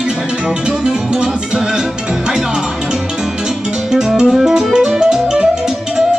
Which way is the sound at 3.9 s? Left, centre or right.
Centre.